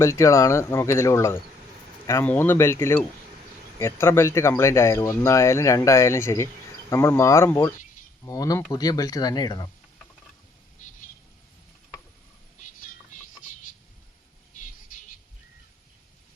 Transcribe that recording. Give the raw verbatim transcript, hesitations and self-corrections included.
ബെൽറ്റുകളാണ് നമുക്കിതിലുള്ളത്. ആ മൂന്ന് ബെൽറ്റിൽ എത്ര ബെൽറ്റ് കംപ്ലൈന്റ് ആയാലും, ഒന്നായാലും രണ്ടായാലും ശരി, നമ്മൾ മാറുമ്പോൾ മൂന്നും പുതിയ ബെൽറ്റ് തന്നെ ഇടണം.